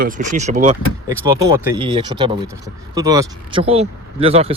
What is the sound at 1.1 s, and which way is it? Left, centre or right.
Speech, centre.